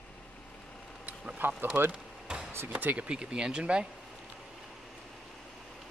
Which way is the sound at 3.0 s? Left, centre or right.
Centre.